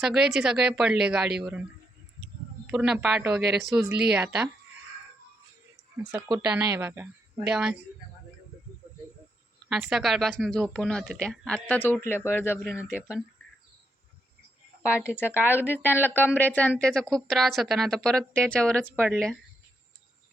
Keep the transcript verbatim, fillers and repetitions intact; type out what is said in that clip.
सगळेचे सगळे पडले गाडीवरून. पूर्ण पाठ वगैरे सुजली आहे आता. असं कुठं नाही बघा. देवा, आज सकाळपासून झोपून होते त्या, आत्ताच उठल्या बळजबरीनं ते पण. पाठीचा का अगदीच त्यांना कमरेचा आणि त्याचा खूप त्रास होता ना, आता परत त्याच्यावरच पडल्या.